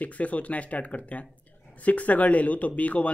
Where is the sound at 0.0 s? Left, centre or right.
Left.